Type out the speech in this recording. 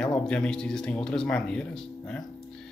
Obviamente existem outras maneiras, né?